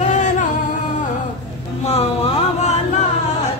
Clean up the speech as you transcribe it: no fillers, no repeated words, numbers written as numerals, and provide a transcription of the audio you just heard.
मावां वाला।